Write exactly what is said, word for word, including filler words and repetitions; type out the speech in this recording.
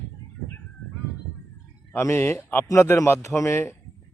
আমি আপনাদের মাধ্যমে।